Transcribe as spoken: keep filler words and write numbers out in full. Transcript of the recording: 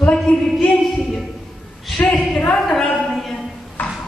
Платили пенсии шесть раз разные.